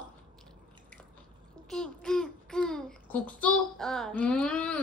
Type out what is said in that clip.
국수? 어.